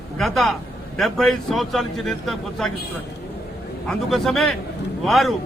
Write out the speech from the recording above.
గత 70 సంవత్సరాల నుంచి నిరంతరం కొనసాగిస్తున్నారు. అందుకోసమే వారు.